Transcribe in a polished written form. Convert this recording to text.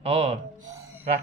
Oh.